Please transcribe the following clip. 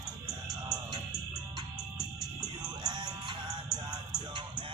You act kind, I don't.